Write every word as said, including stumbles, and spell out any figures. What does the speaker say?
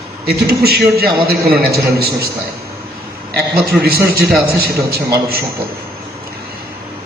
এতটুকু শিওর যে আমাদের কোনো ন্যাচারাল রিসোর্স নাই, একমাত্র রিসোর্স যেটা আছে সেটা হচ্ছে মানব সম্পদ।